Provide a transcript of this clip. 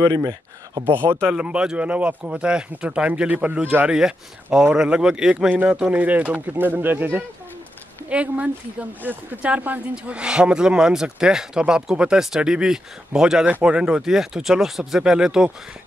जनवरी में। अब बहुत लंबा जो है ना वो आपको पता है तो टाइम के लिए पल्लू जा रही है और लगभग एक महीना तो नहीं रहे, तुम कितने दिन रह के? एक मंथ ही कम, तो 4-5 दिन छोड़। हाँ मतलब मान सकते हैं। तो अब आपको पता है स्टडी भी बहुत ज़्यादा इंपॉर्टेंट होती है। तो चलो सबसे पहले तो।